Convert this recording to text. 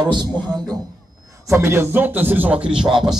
Rose Muhando, familia zote zilizowakilishwa hapa.